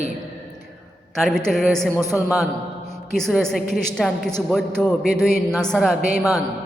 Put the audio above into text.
তার ভিতরে রয়েছে মুসলমান, কিছু রয়েছে খ্রিস্টান, কিছু বৌদ্ধ, বেদুইন, নাসারা, বেঈমান।